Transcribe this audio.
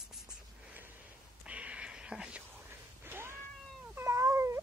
Hallo.